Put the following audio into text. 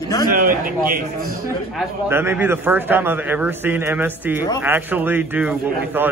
So it negates. That may be the first time I've ever seen MST actually do what we thought.